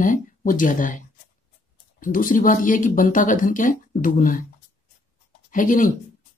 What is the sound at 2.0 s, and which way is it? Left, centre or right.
Speech, left.